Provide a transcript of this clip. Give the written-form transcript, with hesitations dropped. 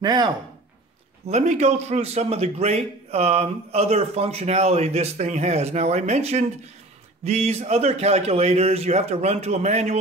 Now, let me go through some of the great other functionality this thing has. Now, I mentioned these other calculators. You have to run to a manual.